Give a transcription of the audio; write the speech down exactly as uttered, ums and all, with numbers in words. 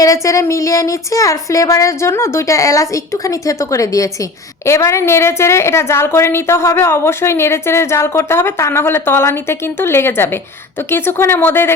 নেড়ে চেড়ে মিলিয়ে নিচ্ছি। আর ফ্লেভারের জন্য দুইটা এলাচ একটুখানি থেতো করে দিয়েছি। এবারে নেড়ে চেড়ে এটা জাল করে নিতে হবে। অবশ্যই নেড়ে চেড়ে জাল করতে হবে, তা না হলে তলানিতে কিন্তু লেগে যাবে। তো কিছুক্ষণের মধ্যে।